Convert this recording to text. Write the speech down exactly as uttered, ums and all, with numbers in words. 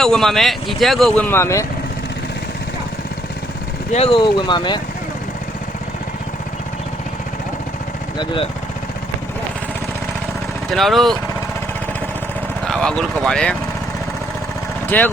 ဝင်ပါမယ်ဒီထဲကိုဝင်ပါမယ်ဒီထဲကိုဝင်ပါမယ်လက်ပြလိုက်ကျွန်တော်တို့အာဝါကိုလို့ခေါ်ပါတယ်ဒီထဲ။